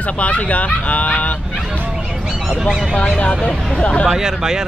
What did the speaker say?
Sa Pasig ah. Ano bang pangalan natin? Buyer, buyer.